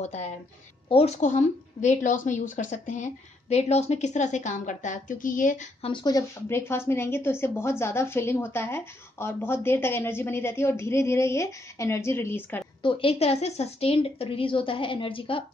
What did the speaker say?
होता है। ओट्स को हम वेट लॉस में यूज़ कर सकते हैं। वेट लॉस में किस तरह से काम करता है, क्योंकि ये हम इसको जब ब्रेकफास्ट में लेंगे तो इससे बहुत ज़्यादा फिलिंग होता है और बहुत देर तक एनर्जी बनी रहती है और धीरे धीरे ये एनर्जी रिलीज़ करता है। तो एक तरह से सस्टेन्ड रिलीज़ होता है एनर्जी का।